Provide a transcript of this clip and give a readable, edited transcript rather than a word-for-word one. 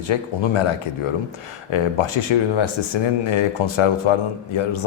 Onu merak ediyorum. Bahçeşehir Üniversitesi'nin konservatuvarının yarı